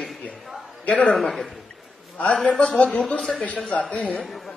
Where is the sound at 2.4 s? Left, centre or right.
Left.